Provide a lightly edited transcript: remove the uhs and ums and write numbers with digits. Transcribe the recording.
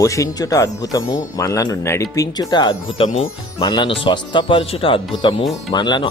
పోషించుట అద్భుతము, మనలను నడిపించుట అద్భుతము, మనలను స్వస్థపరచుట అద్భుతము, మనలను